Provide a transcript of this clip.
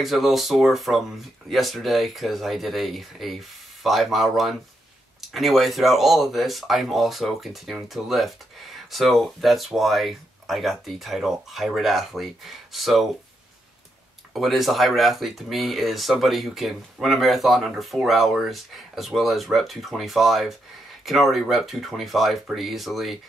Legs are a little sore from yesterday because I did a 5-mile run. Anyway, throughout all of this, I'm also continuing to lift. So that's why I got the title Hybrid Athlete. So what is a hybrid athlete to me is somebody who can run a marathon under 4 hours as well as rep 225, can already rep 225 pretty easily.